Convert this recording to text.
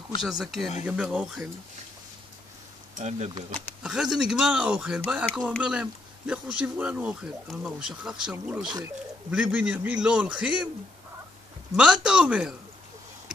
חכו שהזקן, ייגמר האוכל. אל נדבר. אחרי זה נגמר האוכל, בא יעקב אומר להם, לכו שיברו לנו אוכל. אבל מה, הוא שכח שאמרו לו שבלי בנימין לא הולכים? מה אתה אומר?